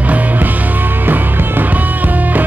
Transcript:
(no speech)